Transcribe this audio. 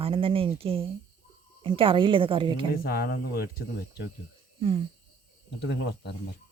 സാധനം തന്നെ എനിക്കറിയില്ല ഇത് കറി വെക്കാൻ. നിങ്ങൾ ഈ സാധനം ഒന്ന് മേടിച്ചൊന്ന് വെച്ച് നോക്കി, എന്നിട്ട് നിങ്ങൾ വർത്താനം പറയും.